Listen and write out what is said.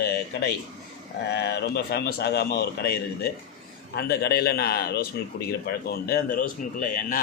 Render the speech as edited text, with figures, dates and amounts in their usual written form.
கடை ரொம்ப ஃபேமஸ் ஆகாமல் ஒரு கடை இருக்குது. அந்த கடையில் நான் ரோஸ் மில்க் குடிக்கிற பழக்கம் உண்டு. அந்த ரோஸ் மில்கில் என்ன